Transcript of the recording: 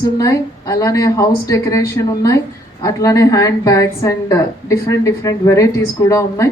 ఉన్నాయి, అలానే house decoration ఉన్నాయి, అట్లానే hand bags and different different varieties కూడా ఉన్నాయి.